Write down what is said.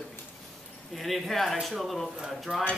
And it had, I show a little dry